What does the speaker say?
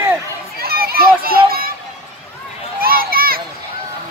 Cross, Joe.